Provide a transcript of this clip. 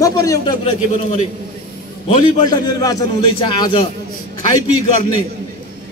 म पनि एउटा कुरा के भनौँ भने भोलिपल्ट निर्वाचन हुँदैछ, आज खाइपी गर्ने।